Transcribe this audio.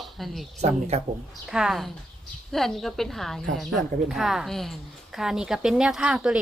บ้านเลขที่ ซ้ำนี่ครับผม ค่ะ แม่นเพื่อนก็เป็นหาอยู่แล้วเนาะ ครับเพื่อนก็เป็นหา ค่ะ แม่น ค่ะนี่ก็เป็นแนวทางตัวเลข